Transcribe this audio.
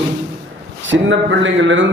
சின்ன பிள்ளைங்களிலிருந்து.